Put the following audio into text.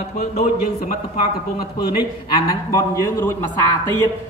ធ្វើដូចយើងសមិទ្ធផលកំពុងតែធ្វើនេះ អាហ្នឹងបុណ្យយើងរួចមួយសាទៀត។